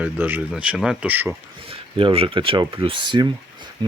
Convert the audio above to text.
Навіть даже починати, то що я вже качав плюс 7.